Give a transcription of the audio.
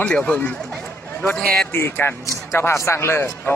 เหลียวเบิ่ง รถแห่ตีกัน เจ้าภาพสั่งเลิก